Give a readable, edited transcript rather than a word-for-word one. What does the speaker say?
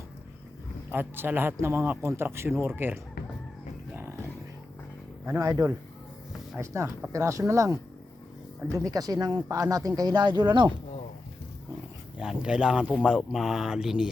At sa lahat ng mga construction worker. Yan. Ano, idol? Ayos na, kapiraso na lang. Ang dumi kasi ng paa natin kay na, idol, ano? Oo. Yan, kailangan po malinis.